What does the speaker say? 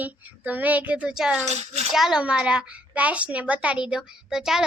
તો મેં કીધું ચાલો મારા ગાઈસને બતાડી દઉં. તો ચાલો.